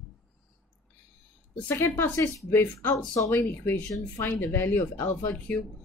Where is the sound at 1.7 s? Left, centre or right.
Left.